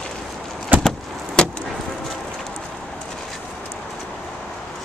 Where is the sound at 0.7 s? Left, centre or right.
Right.